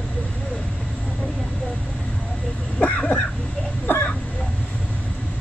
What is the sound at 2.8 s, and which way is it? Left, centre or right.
Cough, left.